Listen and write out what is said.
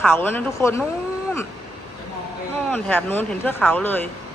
เขานะทุกคนนู่น นู่นแถบนู้นเห็นเทือกเขาเลย